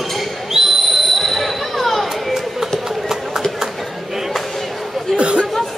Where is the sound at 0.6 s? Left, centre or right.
Centre.